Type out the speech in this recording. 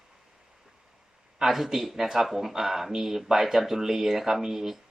อาทิตินะครับผมมีใบจามจุรีนะครับมี